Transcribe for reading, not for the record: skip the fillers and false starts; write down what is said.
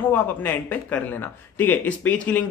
वो आप अपने एंड पे कर लेना, ठीक है। इस पेज की लिंक।